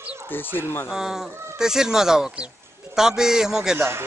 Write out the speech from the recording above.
तहसील में जाओ के, तां भी हमो गेला।